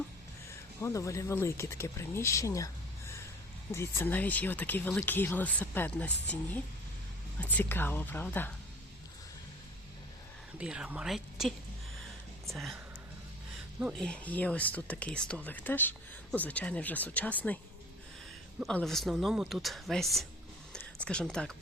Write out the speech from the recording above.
О, доволі велике таке приміщення. Дивіться, навіть є отакий великий велосипед на стіні. Цікаво, правда? Бірра Моретті. Це. Ну і є ось тут такий столик теж. Ну, звичайно, вже сучасний. Ну, але в основному тут весь, скажімо так,